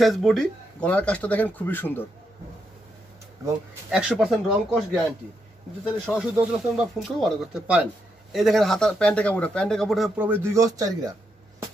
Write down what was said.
Size body, গলার কাজটা দেখেন খুবই সুন্দর এবং 100% রং কস গ্যারান্টি। কিন্তু তাহলে সরাসরি দোকান বা ফোন করে অর্ডার করতে পারেন। এই দেখেন হাতার প্যান্টের কাপড়টা পুরো 2 গজ 4 গ্রাম।